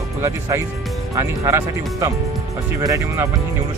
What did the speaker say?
फुलाची साईज आणि हारासाठी उत्तम अशी व्हेरायटी म्हणून आपण ही निवडू.